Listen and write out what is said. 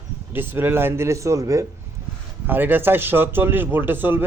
Display line দিলে চলবে। আর এটা 440 ভোল্টে চলবে।